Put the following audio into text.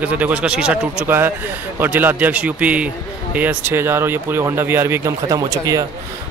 से देखो इसका शीशा टूट चुका है और जिला अध्यक्ष UP AS 6000 और ये पूरी होंडा VR भी एकदम ख़त्म हो चुकी है।